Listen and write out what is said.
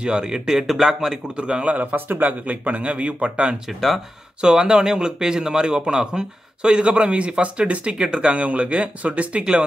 6 8 8 black மாதிரி கொடுத்துருக்காங்களா, அதில் first black click பண்ணுங்கள், view patta and Chitta. So வந்த உடனே உங்களுக்கு பேஜ் இந்த மாதிரி ஓப்பன் ஆகும். ஸோ இதுக்கப்புறம் easy, first district கேட்டிருக்காங்க உங்களுக்கு. ஸோ டிஸ்ட்ரிக்டில்.